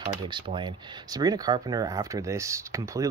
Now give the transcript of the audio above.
Hard to explain. Sabrina Carpenter, after this, completely